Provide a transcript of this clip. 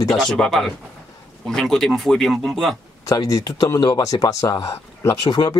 Bitasyon papa l. Pou m jwenn kote m foure pye m pou m pran. Sa vle di, tout tan moun nan pa pase pa sa, l ap soufri anpil.